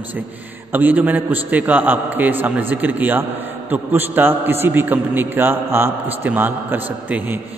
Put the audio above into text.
से। अब ये जो मैंने कुश्ते का आपके सामने ज़िक्र किया, तो कुश्ता किसी भी कंपनी का आप इस्तेमाल कर सकते हैं।